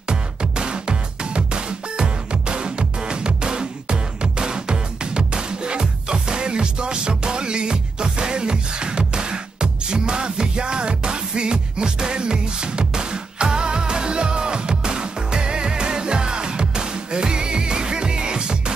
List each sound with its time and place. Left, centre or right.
0.1 s music: right